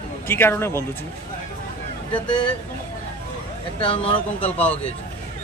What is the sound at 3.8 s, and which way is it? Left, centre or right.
Speech, left.